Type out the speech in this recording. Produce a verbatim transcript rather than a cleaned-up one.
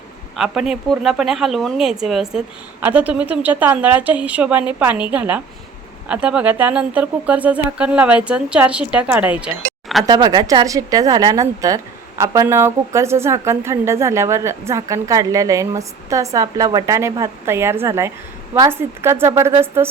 आपण हे पूर्णपणे हलवून घ्यायचे व्यवस्थित. आता तुम्ही तुमच्या तांदळाच्या हिशोबाने पाणी घाला. आता बघा, त्यानंतर कुकरचं झाकण लावायचं आणि चार शिट्ट्या काढायच्या. आता बघा, चार शिट्ट्या झाल्यानंतर आपण कुकरचं झाकण थंड झाल्यावर झाकण काढलेलं आहे. मस्त असा आपला वटाणे भात तयार झाला आहे. वास इतका जबरदस्त.